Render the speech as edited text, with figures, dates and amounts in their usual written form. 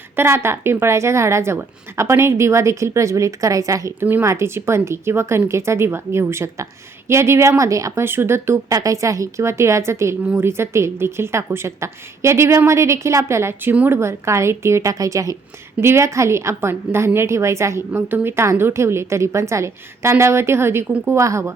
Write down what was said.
तर आता पिंपळाच्या झाडाजवळ आपण एक दिवा देखील प्रज्वलित करायचा आहे. तुम्ही मातीची पंती किंवा कणकेचा दिवा घेऊ शकता. या दिव्यामध्ये आपण शुद्ध तूप टाकायचं आहे किंवा तिळाचं तेल, मोहरीचं तेल देखील टाकू शकता. या दिव्यामध्ये देखील आपल्याला चिमूटभर काळे तीळ टाकायचे आहे. दिव्याखाली आपण धान्य ठेवायचं आहे. मग तुम्ही तांदूळ ठेवले तरी पण चालेल. तांदळावरती हळदी कुंकू वाहावं.